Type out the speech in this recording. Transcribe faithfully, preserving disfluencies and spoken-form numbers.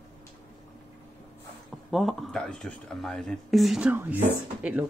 What? That is just amazing. Is it nice? Yeah. It looks.